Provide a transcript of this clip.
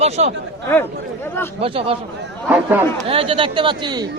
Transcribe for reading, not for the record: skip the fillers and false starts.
বসো বসো বসো। হাসান। এই যে দেখতে পাচ্ছি।